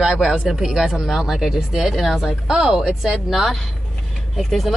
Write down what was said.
Driveway, I was gonna put you guys on the mount like I just did, and I was like, oh, it said not, like there's no.